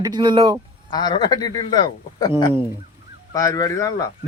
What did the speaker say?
ഇട്ടിട്ടില്ലല്ലോ. ആരോടെ അടിയിട്ടുണ്ടാവും. പരിപാടി.